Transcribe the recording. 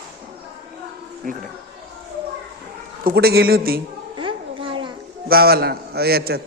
इकडे. तू कुठे गेली होती? गावाला. याच्यात.